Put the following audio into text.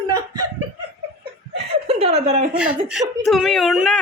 দাঁড়া দাঁড়া। তুমি ওড়না।